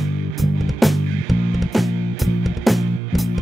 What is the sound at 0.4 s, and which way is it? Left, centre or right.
Music, centre.